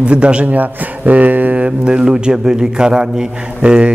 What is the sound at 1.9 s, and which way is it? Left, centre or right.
A man's voice, centre.